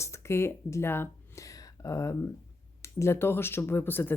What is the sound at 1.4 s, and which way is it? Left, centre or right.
Speech, left.